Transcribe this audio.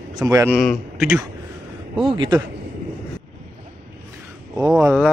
Semboyan 7. Oh gitu. Oh alah.